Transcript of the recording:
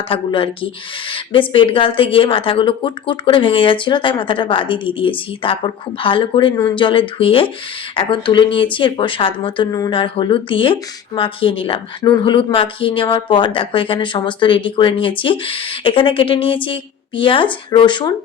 মাথাগুলো আর কি। বেশ পেট গালতে গিয়ে মাথাগুলো কুটকুট করে ভেঙে যাচ্ছিলো, তাই মাথাটা বাদই দিয়ে দিয়েছি। তারপর খুব ভালো করে নুন জলে ধুয়ে এখন তুলে নিয়েছি। এরপর স্বাদ মতো নুন আর হলুদ দিয়ে মাখিয়ে নিলাম। নুন হলুদ মাখিয়ে নেওয়ার পর দেখো এখানে সমস্ত রেডি করে নিয়েছি। এখানে কেটে নিয়েছি পেঁয়াজ, রসুন।